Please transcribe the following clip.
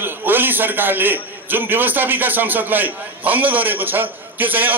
ओली सरकारले जुन व्यवस्थापिका संसदलाई भङ्ग गरेको छ त्यो चाहिँ।